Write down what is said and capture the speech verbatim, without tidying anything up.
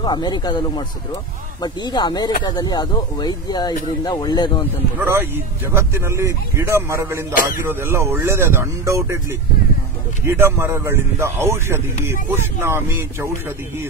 ಅಮೆರಿಕಾದಲ್ಲೂ ಮಾಡಿಸಿದ್ರು. ಬಟ್ ಈಗ ಅಮೆರಿಕಾದಲ್ಲಿ ಅದು ವೈದ್ಯ ಇದರಿಂದ ಒಳ್ಳೇದು ಅಂತ ಅಂದ್ಬಿಟ್ಟು. ನೋಡ, ಈ ಜಗತ್ತಿನಲ್ಲಿ ಗಿಡ ಮರಗಳಿಂದ ಆಗಿರೋದೆಲ್ಲ ಒಳ್ಳೇದೇ, ಅದು ಅನ್ಡೌಟೆಡ್ಲಿ. ಗಿಡ ಮರಗಳಿಂದ ಔಷಧಿಗೆ, ಪುಷ್ಣಾಮಿ ಚೌಷಧಿಗೆ.